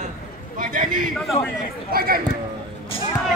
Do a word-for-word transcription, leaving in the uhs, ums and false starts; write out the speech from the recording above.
Vai Danny! Vai Danny!